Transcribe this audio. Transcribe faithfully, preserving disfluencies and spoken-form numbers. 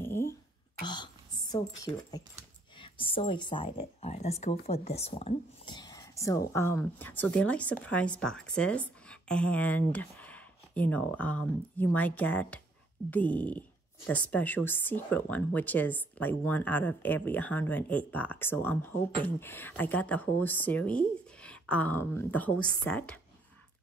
Oh, so cute. I'm so excited. All right, let's go for this one. So, um, so they're like surprise boxes, and you know, um, you might get the, the special secret one, which is like one out of every hundred and eight box. So I'm hoping I got the whole series, um, the whole set.